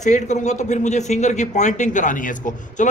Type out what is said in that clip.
Fade करूंगा तो फिर मुझे फिंगर की पॉइंटिंग करानी है इसको। चलो।